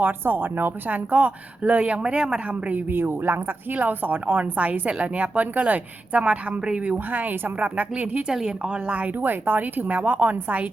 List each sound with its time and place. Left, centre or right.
0.0 s a woman's voice: right
2.0 s speech: centre
2.6 s a woman's voice: right
3.0 s a woman's voice: right
8.3 s a woman's voice: centre; by 10.3 s right